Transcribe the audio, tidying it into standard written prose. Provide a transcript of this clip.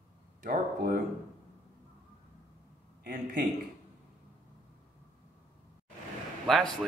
dark blue, and pink. Lastly,